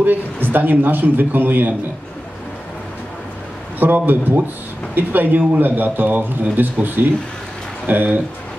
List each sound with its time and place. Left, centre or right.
0.0 s a man's voice: right
3.8 s a man's voice: right